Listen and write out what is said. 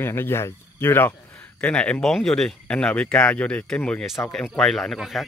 Nhà nó dày chưa đâu. Cái này em bón vô đi, NPK vô đi, cái 10 ngày sau cái em quay lại nó còn khác.